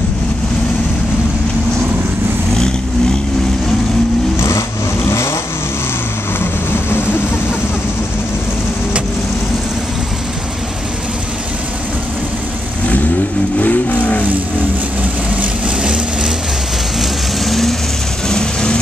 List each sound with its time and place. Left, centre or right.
4.4 s vehicle: left
6.4 s vehicle: left
13.6 s vehicle: left
15.8 s vehicle: right
17.0 s vehicle: centre
18.3 s vehicle: centre